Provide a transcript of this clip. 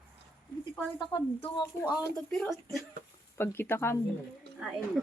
Hindi palit ako dito ako, tagpira. Pagkita kamo.